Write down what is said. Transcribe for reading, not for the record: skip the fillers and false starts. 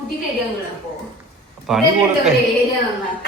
പണി കൂടട്ടെ.